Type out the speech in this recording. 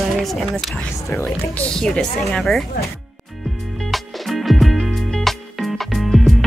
And this pack is literally the cutest thing ever.